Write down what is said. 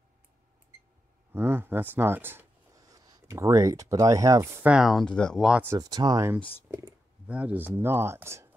That's not great, but I have found that lots of times that is not